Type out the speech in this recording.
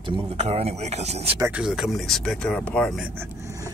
To move the car anyway, because the inspectors are coming to inspect our apartment.